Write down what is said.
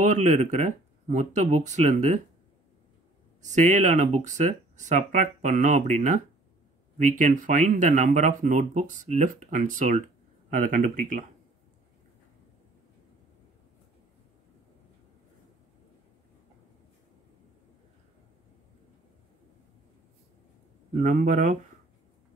ஸ்டோரில் இருக்கிற மொத்த புக்ஸ்லேருந்து சேலான புக்ஸை சப்ராக்ட் பண்ணோம் அப்படின்னா we can find the number of notebooks left unsold. அதை கண்டுபிடிக்கலாம். Number of